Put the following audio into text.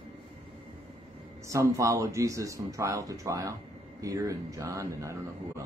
Some followed Jesus from trial to trial, Peter and John and I don't know who else.